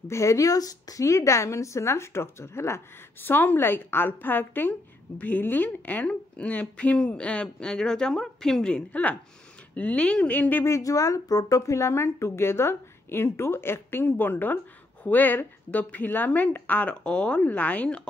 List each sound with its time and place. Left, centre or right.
0.1 s speech: left; by 10.6 s centre
10.6 s a woman's voice: left; by 18.0 s centre